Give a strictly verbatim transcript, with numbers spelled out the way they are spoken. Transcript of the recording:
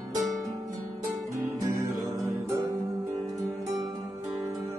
Bir aylar.